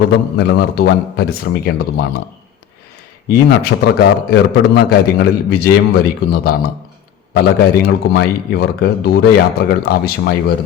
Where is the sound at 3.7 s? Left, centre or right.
Left.